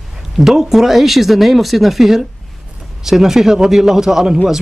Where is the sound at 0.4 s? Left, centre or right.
Centre.